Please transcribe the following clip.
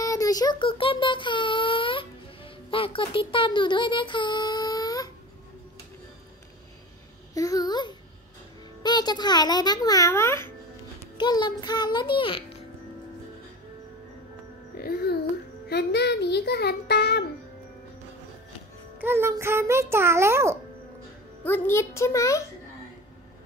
หนูชื่อกูเกิลนะคะ ฝากกดติดตามหนูด้วยนะคะ อือหือ แม่จะถ่ายอะไรนักหมาวะ ก็รำคาญแล้วเนี่ย อือหือหันหน้าหนีก็หันตาม ก็รำคาญแม่จ๋าแล้ว หงุดหงิดใช่ไหม